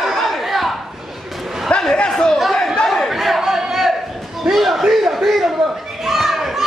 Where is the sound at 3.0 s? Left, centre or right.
Centre.